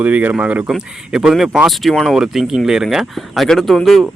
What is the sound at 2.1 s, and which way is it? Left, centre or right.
Speech, centre.